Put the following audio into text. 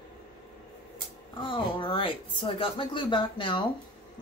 All right, so I got my glue back now.